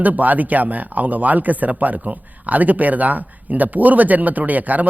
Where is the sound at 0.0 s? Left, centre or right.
Right.